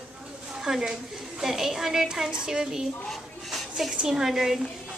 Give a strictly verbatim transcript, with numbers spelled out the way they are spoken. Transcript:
hundred. Then eight hundred times two would be sixteen hundred.